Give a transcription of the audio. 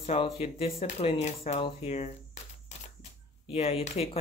You discipline yourself here. Yeah, you take